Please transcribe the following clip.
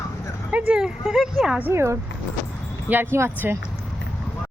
এই যে কি হাসি ওর, ইয়ার কি মারছে।